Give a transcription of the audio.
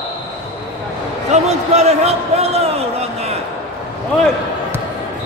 Someone's got to help Bella out on that. All right.